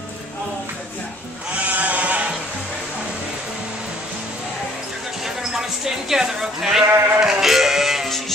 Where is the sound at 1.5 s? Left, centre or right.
Right.